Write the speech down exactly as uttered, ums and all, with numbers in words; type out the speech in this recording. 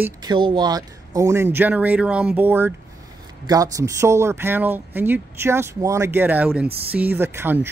Eight kilowatt Onan generator on board, got some solar panel, and you just want to get out and see the country.